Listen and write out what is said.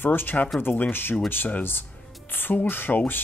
First chapter of the Lingshu, which says, Cu shou.